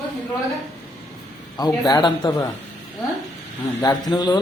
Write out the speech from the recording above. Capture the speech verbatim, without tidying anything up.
ಇದ್ರೊಳಗ. ಅವು ಬ್ಯಾಡ ಅಂತದ. ಹಾ? ಹ್ಞೂ, ಬ್ಯಾಡ, ತಿನ್ನೋದಿಲ್ಲ.